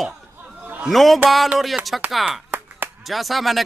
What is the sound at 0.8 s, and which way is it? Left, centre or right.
Speech, centre.